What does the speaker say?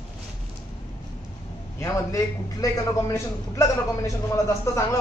यामधले कुठले colour combination, कुठला colour combination तुम्हाला जास्त चांगला.